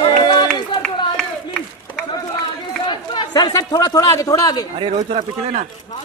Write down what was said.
Sir sir थोड़ा थोड़ा आगे, थोड़ा आगे। अरे रोहित थोड़ा पीछे लेना।